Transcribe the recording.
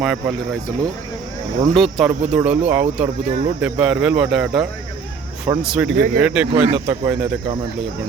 మాయపల్లి రైతులు. రెండు తరుపు దూడలు, ఆవు తరుపు దూడలు 76,000 పడ్డాయట. ఫండ్స్ వీటికి రేట్ ఎక్కువైందా తక్కువైందా అయితే కామెంట్లో చెప్పండి.